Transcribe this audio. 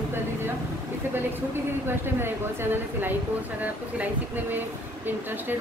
कर लीजिएगा। इससे पहले एक छोटी सी रिक्वेस्ट है, मेरा एक और चैनल है सिलाई कोर्स, अगर आपको सिलाई सीखने में इंटरेस्टेड।